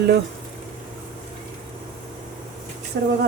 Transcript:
सर्व.